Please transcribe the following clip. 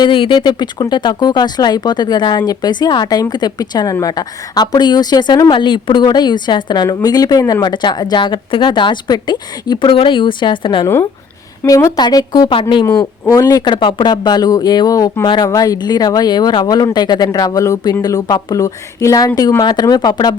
ఇదే తెప్పించుకుంటే తక్కువ కాస్ట్లో అయిపోతుంది కదా అని చెప్పేసి ఆ టైంకి తెప్పించాను అనమాట. అప్పుడు యూస్ చేశాను, మళ్ళీ ఇప్పుడు కూడా యూస్ చేస్తున్నాను. మిగిలిపోయిందనమాట, జాగ్రత్తగా దాచిపెట్టి ఇప్పుడు కూడా యూస్ చేస్తున్నాను. మేము తడి ఎక్కువ పడినాము. ఓన్లీ ఇక్కడ పప్పు డబ్బాలు, ఏవో ఉప్మా రవ్వ, ఇడ్లీ రవ్వ, ఏవో రవ్వలు ఉంటాయి కదండి, రవ్వలు, పిండులు, పప్పులు, ఇలాంటివి మాత్రమే పప్పు డబ్బా.